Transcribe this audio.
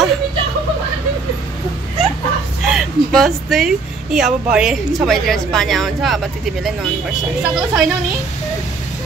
बस्दै यी अब भरे 6 बजीतिर चाहिँ पानी आउँछ, अब त्यति बेलै नुहाउनुपर्छ। सकेको छैनौ नि।